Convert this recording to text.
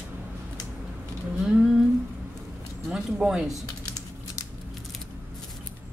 Muito bom esse.